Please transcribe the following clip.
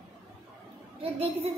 তো দেখতে।